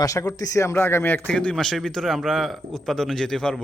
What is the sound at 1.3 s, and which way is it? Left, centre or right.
A man's voice, centre.